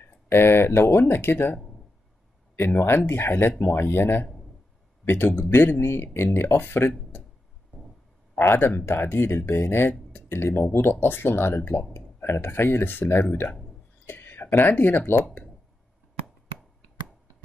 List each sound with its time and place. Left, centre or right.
0.0 s speech: left
8.4 s speech: left
14.0 s a sound: left
14.7 s speech: left